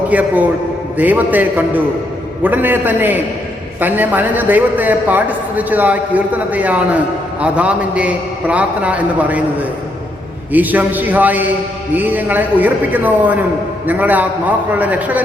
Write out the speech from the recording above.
നോക്കിയപ്പോൾ ദൈവത്തെ കണ്ടു. ഉടനെ തന്നെ തന്നെ മനഞ്ഞ ദൈവത്തെ പാടി സ്തുതിച്ചതായ കീർത്തനത്തെയാണ് ആദാമിന്റെ പ്രാർത്ഥന എന്ന് പറയുന്നത്. ഈശോ മിശിഹായെ, നീ ഞങ്ങളെ ഉയർപ്പിക്കുന്നവനും ഞങ്ങളുടെ ആത്മാക്കളുടെ രക്ഷകൻ.